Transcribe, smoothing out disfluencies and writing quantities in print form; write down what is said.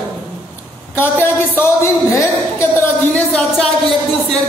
कहते हैं कि 100 दिन भेड़ के तरह जीने से अच्छा है कि एक दिन शेर।